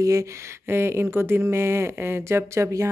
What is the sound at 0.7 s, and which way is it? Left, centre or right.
Speech, right.